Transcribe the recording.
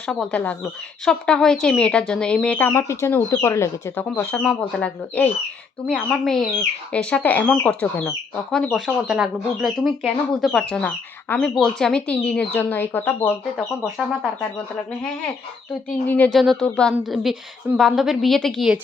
বলতে লাগলো, সবটা হয়েছে এই মেয়েটার জন্য, এই মেয়েটা আমার পিছনে উঠে পড়ে লেগেছে। তখন বর্ষার মা বলতে লাগলো, এই তুমি আমার মেয়ে এর সাথে এমন করছো কেন? তখনই বর্ষা বলতে লাগলো, বুবলাই তুমি কেন বুঝতে পারছো না, আমি বলছি আমি 3 দিনের জন্য। এই কথা বলতে তখন বর্ষার মা তাড়াতাড়ি বলতে লাগলো, হ্যাঁ হ্যাঁ তুই 3 দিনের জন্য তোর বান্ধবীর বিয়েতে গিয়েছিস।